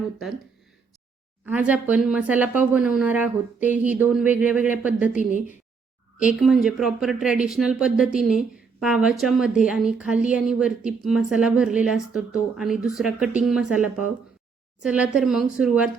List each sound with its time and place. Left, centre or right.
1.5 s a woman's voice: centre
5.1 s a woman's voice: left
6.1 s a woman's voice: centre